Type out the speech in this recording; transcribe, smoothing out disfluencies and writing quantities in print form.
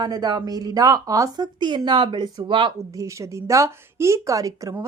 ವಿಜ್ಞಾನದ ಮೇಲಿನ ಆಸಕ್ತಿಯನ್ನ ಬೆಳೆಸುವ ಉದ್ದೇಶದಿಂದ ಈ ಕಾರ್ಯಕ್ರಮವನ್ನು.